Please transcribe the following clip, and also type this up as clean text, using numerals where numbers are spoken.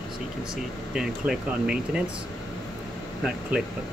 So you can see, then click on maintenance. Not click, but